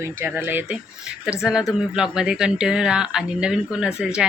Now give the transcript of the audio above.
विचारायला येते. तर चला, तुम्ही ब्लॉगमध्ये कंटिन्यू राहा आणि नवीन कोण असेल.